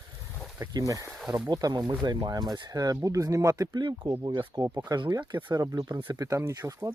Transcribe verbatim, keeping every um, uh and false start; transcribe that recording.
Такими роботами ми займаємось. Е, Буду знімати плівку, обов'язково покажу, як я це роблю. В принципі, там нічого складного.